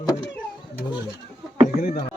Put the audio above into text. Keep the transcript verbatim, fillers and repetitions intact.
এখানেই দাঁড়া।